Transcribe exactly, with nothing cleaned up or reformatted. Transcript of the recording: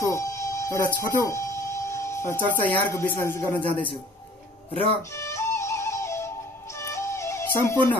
एउटा छोटो चर्चा यहाँहरूको बीचमा गर्न जाँदैछु र सम्पूर्ण।